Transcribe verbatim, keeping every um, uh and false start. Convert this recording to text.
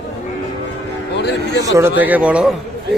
ছোট থেকে বড়।